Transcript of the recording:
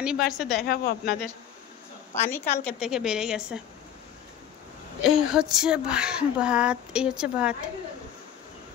পানি বাড়ছে, দেখাবো আপনাদের। পানি কালকের থেকে বেড়ে গেছে। এই হচ্ছে ভাত, এই হচ্ছে ভাত।